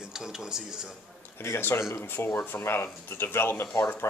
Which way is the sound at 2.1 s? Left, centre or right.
Left.